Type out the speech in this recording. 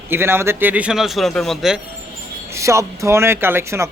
Even আমাদের traditional শোরুমটার মধ্যে সব ধরনের কালেকশন।